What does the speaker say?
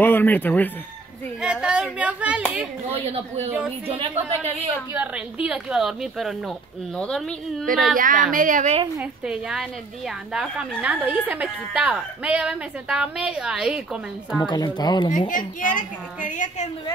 A dormir, te fuiste. Sí, esta durmió feliz. No, yo no pude dormir. Yo me acosté que digo que iba rendida, que iba a dormir, pero no dormí nada. Pero ya media vez, ya en el día andaba caminando y se me quitaba. Media vez me sentaba medio, ahí comenzaba. Como calentaba los músculos. Es que quería que anduviera.